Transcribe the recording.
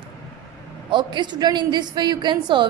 Okay student, in this way you can solve.